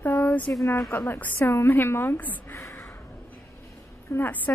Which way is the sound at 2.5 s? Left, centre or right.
Left.